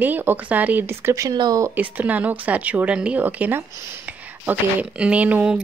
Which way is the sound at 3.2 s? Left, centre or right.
Right.